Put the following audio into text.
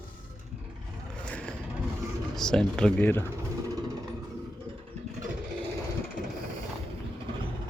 Centre gear.